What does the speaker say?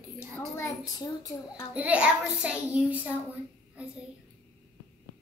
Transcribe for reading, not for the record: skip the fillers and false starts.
I'll let Tutu out. Did it ever say use that one? I think.